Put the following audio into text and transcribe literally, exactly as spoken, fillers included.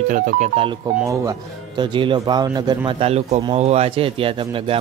મિત્રો, તો કે તાલુકો મહુવા, તો જિલ્લો ભાવનગરમાં તાલુકો મહુવા છે, ત્યાં તમને ગામ.